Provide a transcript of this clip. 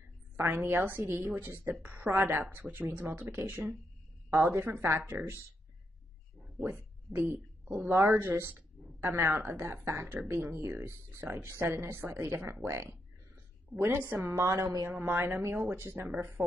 Find the LCD, which is the product, which means multiplication, all different factors, with the largest amount of that factor being used. So I just said it in a slightly different way. When it's a monomial, which is number 4,